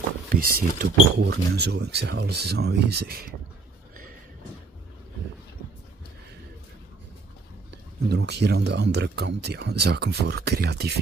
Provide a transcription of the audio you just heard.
PC te behoren en zo. Ik zeg, alles is aanwezig. En dan ook hier aan de andere kant, ja, zaken voor creativiteit.